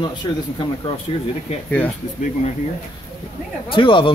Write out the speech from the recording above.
Not sure this one coming across here. Is it a catfish? Yeah. This big one right here? Two of them.